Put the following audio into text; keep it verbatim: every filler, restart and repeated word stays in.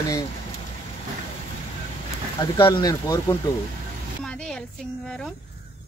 అధికారులు నేను కోరుకుంటూ. మాది ఎల్సింగవరం.